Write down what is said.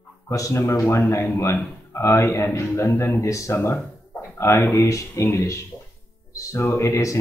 Question number 191. I am in London this summer. I dash English. So it is.